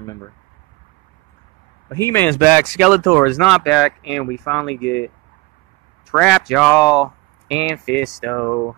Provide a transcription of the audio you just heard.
Remember. But He-Man's back, Skeletor is not back, and we finally get Trapjaw and Fisto.